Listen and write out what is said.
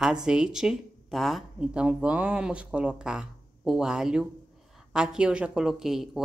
Azeite, tá? Então, vamos colocar o alho. Aqui eu já coloquei o